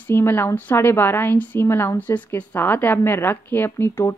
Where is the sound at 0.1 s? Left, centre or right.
Left.